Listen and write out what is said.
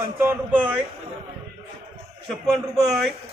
55 रुपये, 56 रुपये.